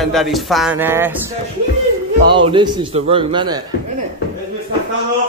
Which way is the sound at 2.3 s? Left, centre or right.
Centre.